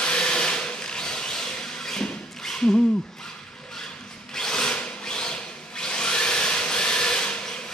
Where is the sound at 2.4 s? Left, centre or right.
Centre.